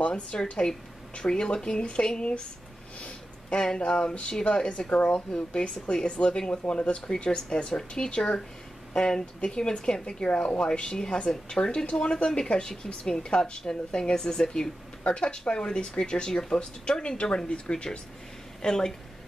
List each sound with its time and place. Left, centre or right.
0.0 s speech: left
3.0 s a sound: left
3.6 s a woman's voice: left